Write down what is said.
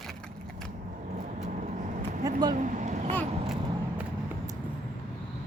નથી બોલવું.